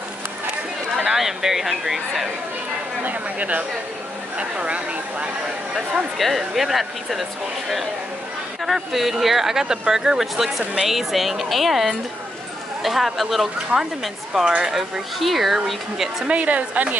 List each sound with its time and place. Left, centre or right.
1.0 s speech: centre
3.0 s a woman's voice: right
6.1 s speech: centre
8.7 s speech: centre
16.3 s a woman's voice: right